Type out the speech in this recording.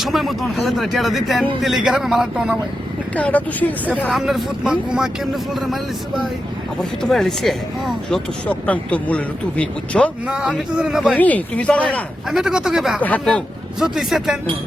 সময় মতন হালে তারা টিয়াটা দিতেন, তেলে গ্রামে মালা টনা ভাই। টাকাটা তো শেষ। আপনার ফুট মা গুমা কেমনে ফুলরে মারলিছে ভাই? আবার ফুটো মারিছে। হ্যাঁ। যত চক্রান্ত মূল হলো তুমি, বুঝছো? না, আমি তো জানি না ভাই। তুমি জানো না? আমি একটা কথা কই ভাই। হ্যাঁ, কও। যত ইচ্ছা তেন।